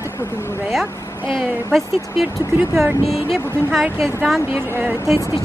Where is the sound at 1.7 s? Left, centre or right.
Centre.